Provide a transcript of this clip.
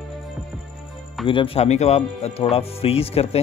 क्योंकि जब शामी कबाब थोड़ा फ्रीज़ करते